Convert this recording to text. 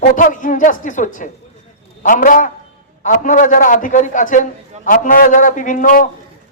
কোথাও ইনজাস্টিস হচ্ছে, আপনারা যারা আধিকারিক আছেন, আপনারা যারা বিভিন্ন